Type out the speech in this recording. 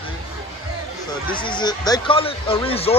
So this is it. They call it a resort.